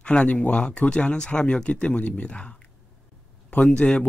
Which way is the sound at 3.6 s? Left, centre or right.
Left.